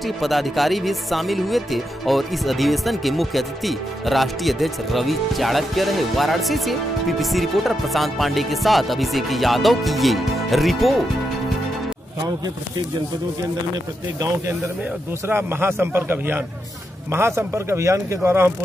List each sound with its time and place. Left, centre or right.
0.0 s speech: centre
15.2 s a man's voice: right